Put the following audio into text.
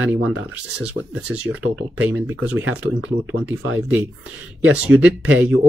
$91. This is your total payment because we have to include 25D. Yes, you did pay. You